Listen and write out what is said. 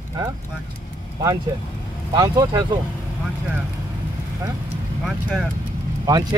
हाँ? 5 6, 500, 600? 5 6। हाँ? 5 6। 5 6।